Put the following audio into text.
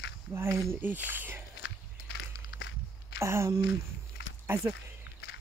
Weil ich, also.